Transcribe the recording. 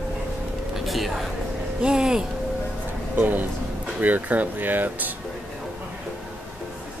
IKEA. Yay! Boom. We are currently at